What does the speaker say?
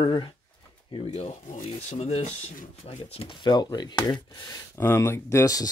Here we go. I'll use some of this. I got some felt right here. Like this is.